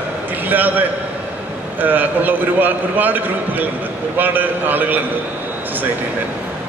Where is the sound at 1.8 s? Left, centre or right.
Right.